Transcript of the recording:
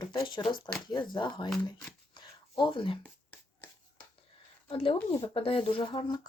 Про те, що розклад є загальний. Овни. А для овнів випадає дуже гарна.